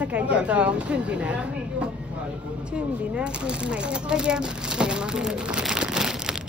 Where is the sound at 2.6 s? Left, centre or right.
Centre.